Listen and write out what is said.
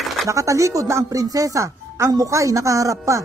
Nakatalikod na ang prinsesa, ang mukha'y nakaharap pa.